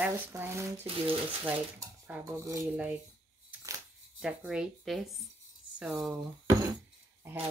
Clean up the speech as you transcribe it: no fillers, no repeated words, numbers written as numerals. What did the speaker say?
I was planning to do is like probably like decorate this. So I have